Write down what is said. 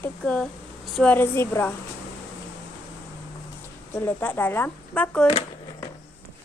Teka suara zebra. Terletak dalam bakul.